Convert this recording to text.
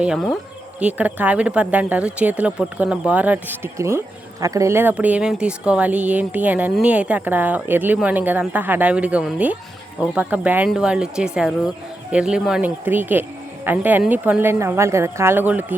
ఇక్కడ కావిడి పద్ద అంటారు, చేతిలో పట్టుకున్న బారాటి స్టిక్ని. అక్కడ వెళ్ళేటప్పుడు ఏమేమి తీసుకోవాలి ఏంటి అని అన్నీ అయితే అక్కడ ఎర్లీ మార్నింగ్ అదంతా హడావిడిగా ఉంది. ఒక పక్క బ్యాండ్ వాళ్ళు వచ్చేసారు ఎర్లీ మార్నింగ్ 3కే. అంటే అన్ని పనులన్నీ అవ్వాలి కదా, కాళ్ళగోళ్ళు.